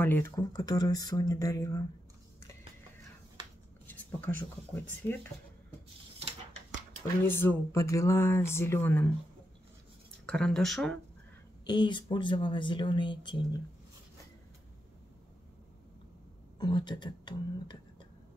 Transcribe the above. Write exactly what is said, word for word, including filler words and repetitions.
Палетку, которую Соня дарила. Сейчас покажу, какой цвет. Внизу подвела зеленым карандашом и использовала зеленые тени. Вот этот тон, вот этот.